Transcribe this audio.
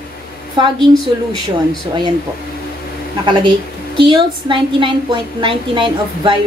Fogging solution. So, ayan po. Nakalagay, kills 99.99 of virus.